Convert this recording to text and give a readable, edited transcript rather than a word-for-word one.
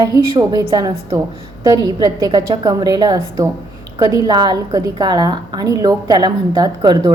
ही शोभेचा नसतो, तरी प्रत्येकाच्या कमरेला असतो. कधी लाल, कधी काळा आणि लोक त्याला म्हणतात करदोडा.